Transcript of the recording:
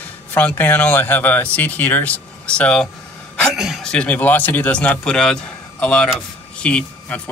Front panel, I have seat heaters. So, excuse me, Velocity does not put out a lot of heat, unfortunately.